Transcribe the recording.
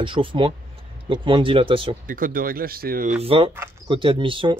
Elle chauffe moins, donc moins de dilatation. Les codes de réglage, c'est 20 côté admission.